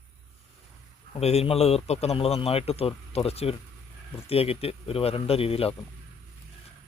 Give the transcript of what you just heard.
അപ്പോൾ ഇതിനുള്ള ഈർപ്പൊക്കെ നമ്മൾ നന്നായിട്ട് തുടച്ച് വൃത്തിയാക്കിയിട്ട് ഒരു വരണ്ട രീതിയിലാക്കണം.